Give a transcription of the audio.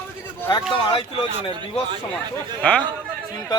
একদম 2.5 কিলো ওজনের বিভৎস মাছ। হ্যাঁ। চিন্তা।